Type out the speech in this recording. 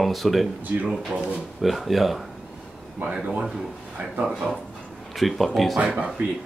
So that zero problem. Yeah. But I don't want to. I thought about 3 puppies. 4, 5 puppy.